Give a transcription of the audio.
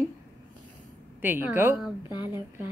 There you go.